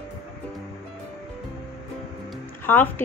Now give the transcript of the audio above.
Half